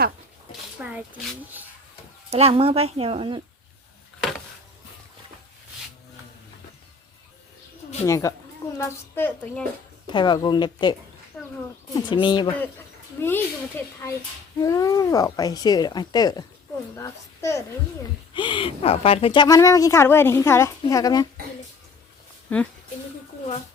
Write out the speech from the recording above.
สบายดี ไปล้างมือไปเดี๋ยวอันนั้น ยังก็ กุ้งล็อบสเตอร์ตัวใหญ่ ไผว่ากุ้งเด็บเตะ มันสิมีบ่ มีอยู่ประเทศไทย เออบอกไปชื่อดอกไอเตอร์ กุ้งล็อบสเตอร์ได้เนี่ย บอกไปเพิ่นจับมันแม่มากินข้าวด้วยนี่กินข้าวเลยกินข้าวกับยัง อันนี้คือกุ้งล็อบ